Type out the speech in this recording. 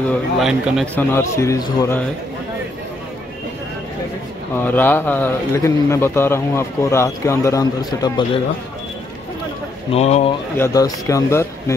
Line connection और series हो रहा है। लेकिन मैं बता रहा हूँ आपको रात के अंदर अंदर सेटअप बजेगा, 9 या 10 के अंदर नहीं।